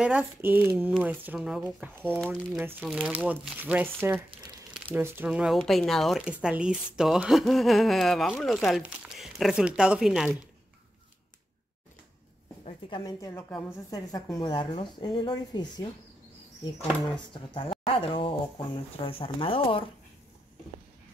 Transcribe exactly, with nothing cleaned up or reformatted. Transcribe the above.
Y nuestro nuevo cajón, nuestro nuevo dresser, nuestro nuevo peinador está listo. Vámonos al resultado final. Prácticamente lo que vamos a hacer es acomodarlos en el orificio y con nuestro taladro o con nuestro desarmador.